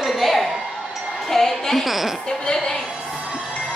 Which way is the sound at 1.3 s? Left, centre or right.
Centre.